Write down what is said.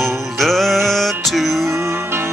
Older too.